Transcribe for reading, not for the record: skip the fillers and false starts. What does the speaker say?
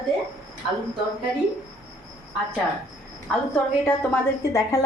আলুর তরকারি, আচার। আলুর তরকারিটা তোমাদেরকে দেখালাম।